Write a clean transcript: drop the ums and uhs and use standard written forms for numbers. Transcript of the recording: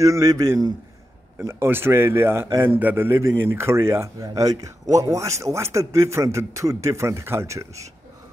You live in Australia and living in Korea. Yeah. What's the different two different cultures?